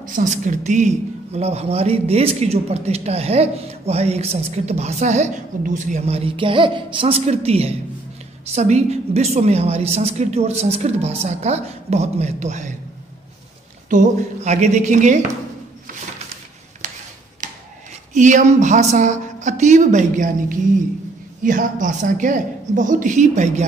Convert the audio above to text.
संस्कृति। मतलब हमारी देश की जो प्रतिष्ठा है वह एक संस्कृत भाषा है और दूसरी हमारी क्या है? संस्कृति है। सभी विश्व में हमारी संस्कृति और संस्कृत भाषा का बहुत महत्व है। तो आगे देखेंगे, इयं भाषा अतीव वैज्ञानिकी। यह भाषा क्या है? बहुत ही वैज्ञानिक।